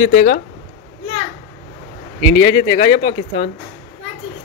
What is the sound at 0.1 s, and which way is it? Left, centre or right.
Speech, left.